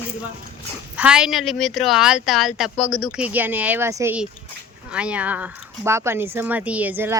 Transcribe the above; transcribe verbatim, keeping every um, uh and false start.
Finally મિત્રો, હાલતા હાલતા પગ દુખી ગયા ને આવ્યા છે ઈ અહીંયા બાપાની સમાધિ એ જલા.